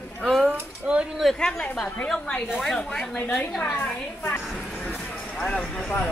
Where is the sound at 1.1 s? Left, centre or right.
Centre.